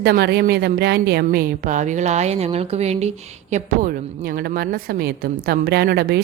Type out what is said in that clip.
മറിയമ്മേ തമ്പുരാന്റെ അമ്മേ, പാപികളായ ഞങ്ങൾക്ക് വേണ്ടി എപ്പോഴും ഞങ്ങളുടെ മരണസമയത്തും തമ്പുരാനോട്.